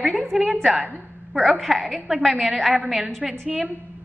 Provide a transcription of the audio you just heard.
Everything's gonna get done. We're okay. Like I have a management team.